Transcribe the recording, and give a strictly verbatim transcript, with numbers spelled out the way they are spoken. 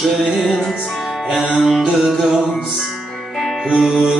And a ghost who.